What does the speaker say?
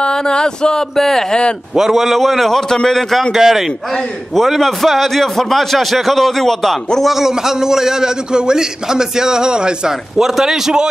Waana soo baxeen. War wallaweyne, horta maydin qaan gaadhayn, welima Fahad iyo Farmaajaa sheekadoodii waddaan. War Waaqlow, maxaad nagula yaabay? Adinkuba weli Maxamed Siyaadaad hadal haysaane. War taliishub.